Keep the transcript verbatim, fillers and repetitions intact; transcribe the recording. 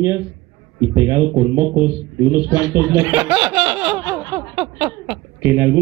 Uñas y pegado con mocos de unos cuantos locos que en algún